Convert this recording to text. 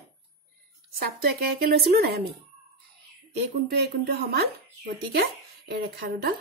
চাপটো একে একে লৈছিলো নাই আমি? এই কোণটোৱে এই কোণটোৱে সমান, গতিকে এই ৰেখা দুডাল।